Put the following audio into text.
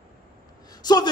So the